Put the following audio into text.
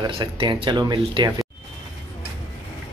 कर सकते हैं। चलो मिलते हैं फिर।